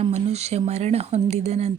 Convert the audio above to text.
ಮನುಷ್ಯ ಮರಣ ಹೊಂದಿದ ನಂತರ.